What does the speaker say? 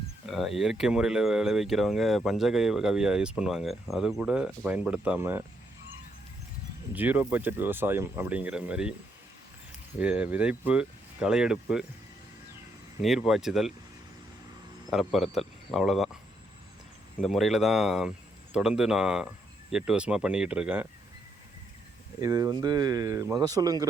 இயற்கை முறையில் விளைவிக்கிறவங்க பஞ்சகவ்யா யூஸ் பண்ணுவாங்க. அது கூட பயன்படுத்தாமல் ஜீரோ பட்ஜெட் விவசாயம் அப்படிங்கிற மாதிரி விதைப்பு, களையெடுப்பு, நீர் பாய்ச்சுதல், அறப்பறுத்தல், அவ்வளோதான். இந்த முறையில் தான் தொடர்ந்து நான் 8 வருஷமாக பண்ணிக்கிட்டு இருக்கேன். இது வந்து மகசூலுங்கிற.